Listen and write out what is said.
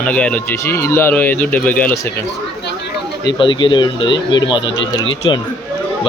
కాయలు వచ్చేసి ఇల్లు 65-70 కాయలు వస్తాయి ఫ్రెండ్స్. ఇది 10 కేజీలు వెయిట్ ఉంటుంది. వెయిట్ మాత్రం వచ్చేసరికి చూడండి.